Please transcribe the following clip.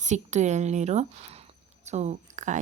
ಸಿಕ್ತು ಎಳನೀರು. ಸೊ.